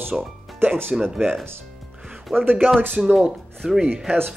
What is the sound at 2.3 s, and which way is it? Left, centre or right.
Speech, right.